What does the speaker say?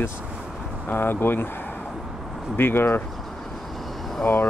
Is going bigger or.